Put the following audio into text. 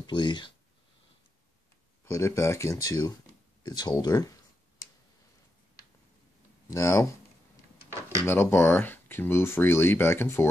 Simply put it back into its holder. Now the metal bar can move freely back and forth.